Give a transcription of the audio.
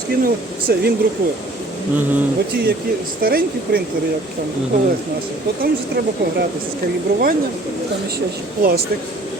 Скинули, все, він друкує. Бо ті, які старенькі принтери, як там колег наших, то там вже треба погратися з калібруванням, там ще пластик.